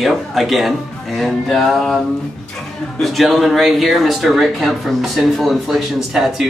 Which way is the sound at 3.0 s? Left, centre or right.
Centre.